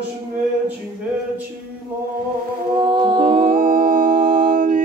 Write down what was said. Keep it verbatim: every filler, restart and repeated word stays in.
Și în vecii vecilor.